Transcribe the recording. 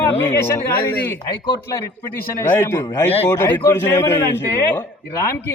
Application కాదు ఇది, హైకోర్టులో writ petition. Right, high court writ petition అయితే రామ్కి.